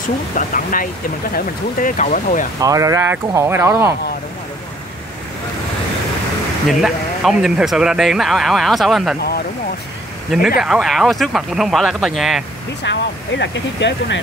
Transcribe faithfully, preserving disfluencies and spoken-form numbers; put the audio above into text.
Xuống tận, tận đây thì mình có thể mình xuống tới cái cầu đó thôi à. Ờ rồi ra cứu hộ ngay đó đúng không? Ờ đúng rồi, đúng rồi. Nhìn đó, không nhìn thật sự là đèn nó ảo ảo ảo sao anh Thịnh? Ờ đúng rồi. Nhìn nó cái ảo ảo trước mặt mình không phải là cái tòa nhà. Biết sao không? Ý là cái thiết kế của này.